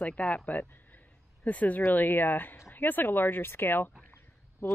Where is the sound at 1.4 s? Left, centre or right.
Left.